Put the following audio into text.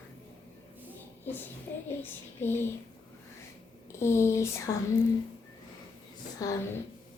21, 22, 2, 3, 3.